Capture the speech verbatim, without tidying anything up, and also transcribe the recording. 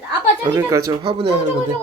아, 아빠 저기 그러니까 저 화분에 하는 건데.